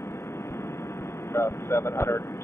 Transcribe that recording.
About 700.